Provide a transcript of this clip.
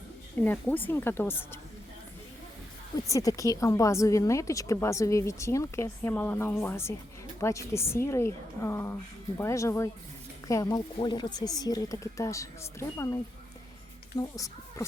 М'якусінька досить. Оці такі базові ниточки, базові відтінки, я мала на увазі. Бачите, сірий, бежевий, camel колір, оцей сірий такий теж стриманий. Ну,